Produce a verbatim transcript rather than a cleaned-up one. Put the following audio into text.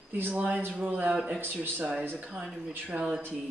These lines rule out exercise, a kind of neutrality.